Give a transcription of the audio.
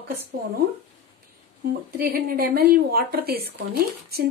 ఒక spoon 300 ml water తీసుకొని.